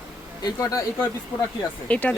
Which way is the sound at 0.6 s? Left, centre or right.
Left.